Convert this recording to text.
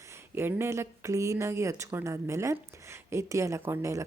ಎಣ್ಣೆ ಎಲ್ಲ ಕ್ಲೀನಾಗಿ ಹಚ್ಕೊಂಡಾದ್ಮೇಲೆ ಎತ್ತಿ ಎಲ್ಲ ಕೊಂಡೆ ಎಲ್ಲ.